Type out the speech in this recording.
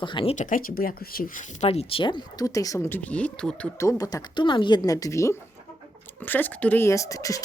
Kochani, czekajcie, bo jakoś się już walicie. Tutaj są drzwi, tu, tu, tu, bo tak, tu mam jedne drzwi, przez które jest czyszczone.